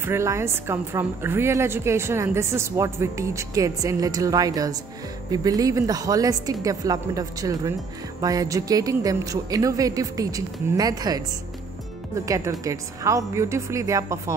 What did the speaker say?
Reliance come from real education, and this is what we teach kids in Little Riders. We believe in the holistic development of children by educating them through innovative teaching methods. Look at our kids, how beautifully they are performing.